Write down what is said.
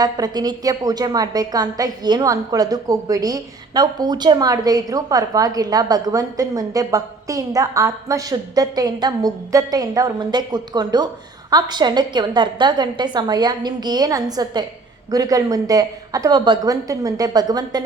ಪ್ರತಿನಿತ್ಯ ಪೂಜೆ ಮಾಡಬೇಕಾ ಅಂತ ಏನು ಅಂದ್ಕೊಳ್ಳೋದಕ್ಕೆ ಹೋಗಬೇಡಿ. ನಾವು ಪೂಜೆ ಮಾಡದೇ ಇದ್ದರೂ ಪರವಾಗಿಲ್ಲ, ಭಗವಂತನ ಮುಂದೆ ಭಕ್ತಿಯಿಂದ, ಆತ್ಮಶುದ್ಧತೆಯಿಂದ, ಮುಗ್ಧತೆಯಿಂದ ಅವ್ರ ಮುಂದೆ ಕೂತ್ಕೊಂಡು ಆ ಕ್ಷಣಕ್ಕೆ ಒಂದು ಅರ್ಧ ಗಂಟೆ ಸಮಯ ನಿಮ್ಗೆ ಏನು ಅನಿಸುತ್ತೆ ಗುರುಗಳ ಮುಂದೆ ಅಥವಾ ಭಗವಂತನ ಮುಂದೆ, ಭಗವಂತನ.